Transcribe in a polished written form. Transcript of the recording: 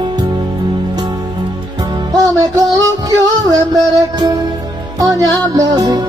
Ha meghalok, jó emberek, anyám mellé.